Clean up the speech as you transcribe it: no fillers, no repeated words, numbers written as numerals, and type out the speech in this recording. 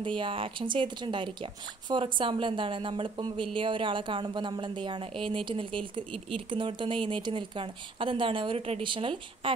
എന്ത് ചെയ്യുക, action ചെയ്തിട്ടുണ്ടായിരിക്കാം. For example എന്താണ്, നമ്മളിപ്പം വലിയ ഒരാളെ കാണുമ്പോൾ നമ്മൾ എന്ത് ചെയ്യാണ്, എഴുന്നേറ്റ് നിൽക്കുക, ഇരിക്കുന്നിടത്തുനിന്ന് എഴുന്നേറ്റ് നിൽക്കുകയാണ്. അതെന്താണ്, ഒരു ട്രഡീഷണൽ.